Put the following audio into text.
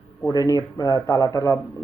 করে নিয়ে তালা টালা।